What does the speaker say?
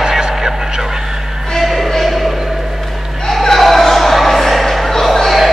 Zisk Kertničev.